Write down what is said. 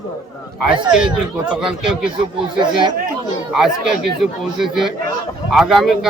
আজকে যে গতকালকেও কিছু পৌঁছেছে, আজকে কিছু পৌঁছেছে, আগামীকাল।